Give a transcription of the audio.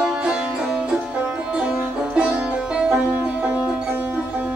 (no speech)